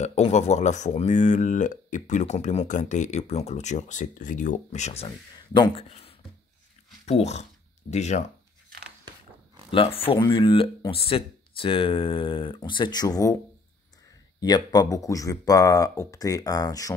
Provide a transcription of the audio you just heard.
On va voir la formule et puis le complément quinté et puis on clôture cette vidéo, mes chers amis. Donc, pour déjà la formule en 7 chevaux, il n'y a pas beaucoup, je ne vais pas opter à un champ.